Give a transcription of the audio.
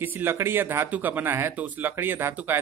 किसी लकड़ी या धातु का बना है तो उस लकड़ी या धातु का।